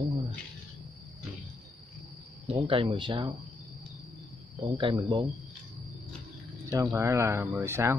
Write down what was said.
4 cây 16, 4 cây 14, chứ không phải là 16.